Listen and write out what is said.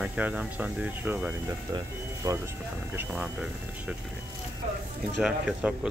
نکردم ساندویچ رو، ولی این دفعه بازش می‌کنم که شما هم ببینید چجوری. اینجا هم کتاب.